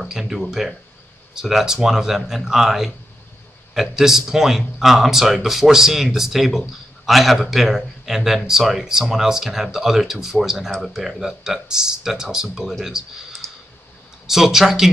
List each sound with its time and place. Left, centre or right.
0.0 s speech: centre
13.4 s clicking: right
14.2 s speech: centre